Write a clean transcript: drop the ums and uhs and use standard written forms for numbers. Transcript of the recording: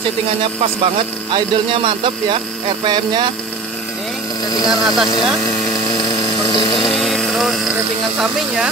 Settingannya pas banget, idle-nya mantep ya, RPM-nya. Ini settingan atasnya seperti ini, terus settingan sampingnya.